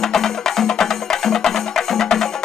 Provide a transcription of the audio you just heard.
(no speech)